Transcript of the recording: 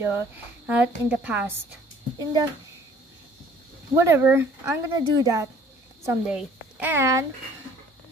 In the past. In the whatever, I'm gonna do that someday. And